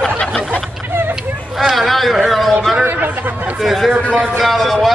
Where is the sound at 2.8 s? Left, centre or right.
Right.